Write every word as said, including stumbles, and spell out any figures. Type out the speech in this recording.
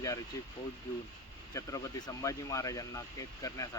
हजाराची फौज घेऊन छत्रपती संभाजी महाराजांना कैद करण्यासाठी.